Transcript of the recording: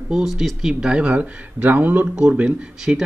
Post script driver download করবেন সেটা।